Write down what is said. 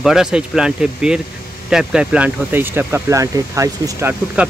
बड़ा size plant है, बेर टाइप का प्लांट होता है, इस टाइप का प्लांट है। Thai sweet star fruit का।